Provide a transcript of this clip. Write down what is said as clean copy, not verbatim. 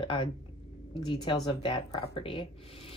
details of that property.